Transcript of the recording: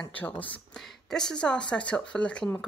Essentials. This is our setup for little.